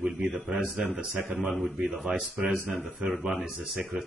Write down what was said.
Will be the president, the second one would be the vice president, the third one is the secretary.